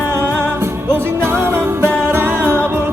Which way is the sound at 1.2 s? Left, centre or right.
Right.